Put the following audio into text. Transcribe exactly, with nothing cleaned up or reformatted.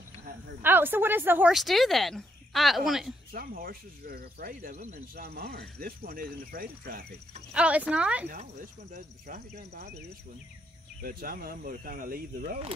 I hadn't heard. Oh, so what does the horse do then? Uh, when it... Some horses are afraid of them and some aren't. This one isn't afraid of traffic. Oh, it's not? No, this one doesn't. Traffic doesn't bother this one. But some of them will kind of leave the road.